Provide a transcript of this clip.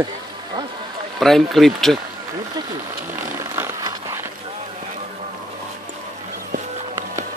Pravim klipče.